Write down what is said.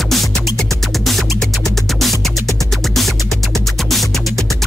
(no speech)